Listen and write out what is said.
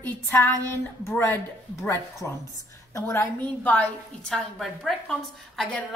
Italian bread breadcrumbs. And what I mean by Italian bread breadcrumbs, I get it.